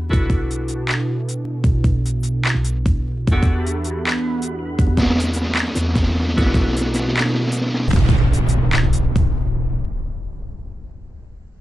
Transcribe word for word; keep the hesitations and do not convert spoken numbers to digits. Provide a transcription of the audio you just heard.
(no speech)